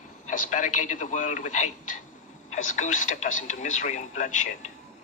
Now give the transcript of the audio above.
Has barricaded the world with hate, has goose-stepped us into misery and bloodshed.